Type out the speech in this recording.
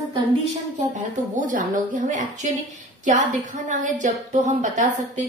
Condition क्या है पहले तो वो जानना होगा कि हमें एक्चुअली क्या दिखाना है, जब तो हम बता सकते हैं।